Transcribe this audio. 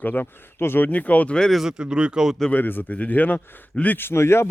Там теж одні кажуть вирізати, другі кажуть не вирізати. Дядь Гена, лично я.